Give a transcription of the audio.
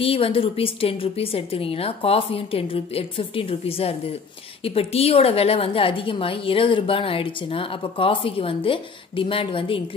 Tea வந்து ₹10 எடுத்துக்கிட்டிங்கன்னா காஃபியும் 10 15 ருபீஸாக இருந்தது. இப்போ டீயோட விலை வந்து அதிகமாகி 20 ரூபான்னு ஆயிடுச்சுன்னா அப்போ காஃபிக்கு வந்து டிமாண்ட் வந்து இன்க்ரீஸ்.